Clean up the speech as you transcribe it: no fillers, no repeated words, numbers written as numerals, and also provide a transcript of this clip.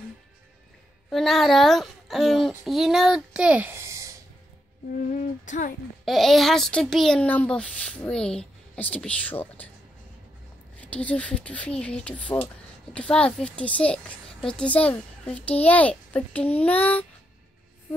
Renata, you know this? Time. It has to be a number 3. It has to be short. 52, 53, 54, 55, 56, 57, 58, 59.